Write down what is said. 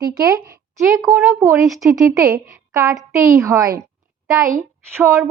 যে কোনো পরিস্থিতিতে কাটতেই হয়। তাই।